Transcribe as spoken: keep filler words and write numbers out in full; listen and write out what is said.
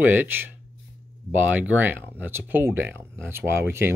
Switch by ground. That's a pull down. That's why we came